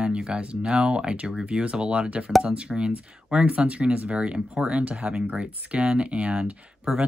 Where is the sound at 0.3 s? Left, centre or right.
Right.